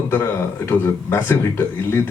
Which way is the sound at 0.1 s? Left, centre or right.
Left.